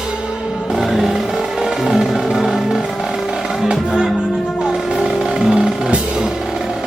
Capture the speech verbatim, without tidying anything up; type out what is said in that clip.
ได้เป็นประธาน ในการนำเคลื่อนศพ